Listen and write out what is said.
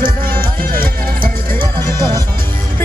Soy de corazón.